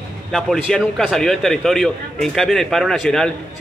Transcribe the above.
La policía nunca salió del territorio, en cambio en el paro nacional.